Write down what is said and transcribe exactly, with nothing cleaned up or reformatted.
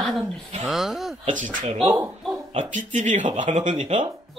만 원 냈어. 아, 진짜로? 어, 어. 아, 피티비가 만 원이야?